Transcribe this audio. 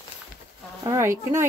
All right, good night.